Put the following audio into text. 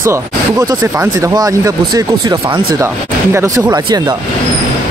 色。不过这些房子的话，应该不是过去的房子的，应该都是后来建的。